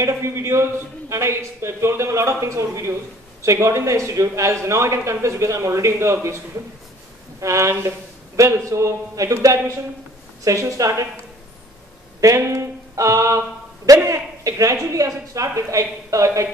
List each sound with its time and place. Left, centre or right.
0.0 s a man's voice: right
12.2 s a sound: right
13.8 s a man's voice: right